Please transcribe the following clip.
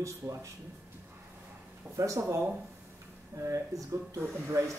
Useful actually. First of all, it's good to embrace.